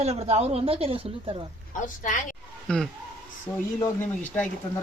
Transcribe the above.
ಎಲ್ಲ ಬರ್ತಾವ, ಅವ್ರು ಒಂದೇ ಕಡೆ ಸುಲಿತಾರ. ಅವ್ರು ಸ್ಟ್ರಾಂಗ್. ಸೊ ಈ ವ್ಲಾಗ್ ನಿಮಗೆ ಇಷ್ಟ ಆಗಿತ್ತಂದ್ರೆ.